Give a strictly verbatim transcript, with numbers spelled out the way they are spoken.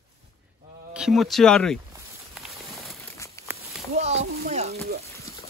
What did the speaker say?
気持ち悪い。うわー、ほんまや。